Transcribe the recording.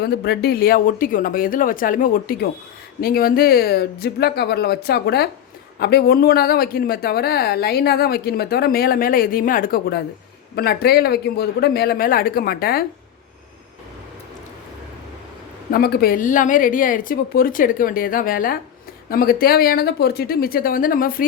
வந்து ப்ரெட்டு இல்லையா, ஒட்டிக்கும். நம்ம எதில் வச்சாலுமே ஒட்டிக்கும். நீங்கள் வந்து ஜிப்லாக் கவரில் வச்சா கூட அப்படியே ஒன்று ஒன்றா தான் வைக்கணுமே தவிர, லைனாக தான் வைக்கணுமே தவிர மேலே மேலே எதையுமே அடுக்கக்கூடாது. இப்போ நான் ட்ரேயில் வைக்கும்போது கூட மேலே மேலே அடுக்க மாட்டேன். நமக்கு இப்போ எல்லாமே ரெடி ஆயிடுச்சு. இப்போ பொரிச்சு எடுக்க வேண்டியதுதான் வேலை. நமக்கு தேவையானதை பொரிச்சிட்டு மிச்சத்தை வந்து நம்ம ஃப்ரீ.